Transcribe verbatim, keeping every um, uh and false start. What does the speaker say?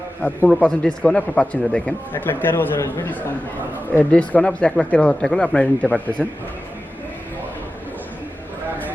পনেরো পার্সেন্ট ডিসকাউন্টে আপনি পাচ্ছেন এটা দেখেন। এক লাখ তেরো হাজার আসবে ডিসকাউন্ট। ডিসকাউন্টে আপনি এক লাখ তেরো হাজার টাকা হলে আপনারা এটা নিতে পারতেছেন।